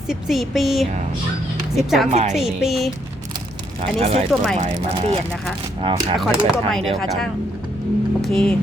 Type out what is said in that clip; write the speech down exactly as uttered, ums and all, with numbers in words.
สิบสี่ ปี อ่า สิบสาม สิบสี่ ปี อันนี้ซื้อตัวใหม่มาเปลี่ยนนะคะ เอาหัน อ่ะขอดูตัวใหม่หน่อยค่ะช่าง โอเค